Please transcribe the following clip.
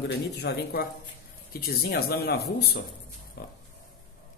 Granito já vem com a kitzinha, as lâminas avulso, ó.